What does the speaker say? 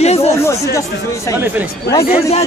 Jesus? Let me finish. Wasn't that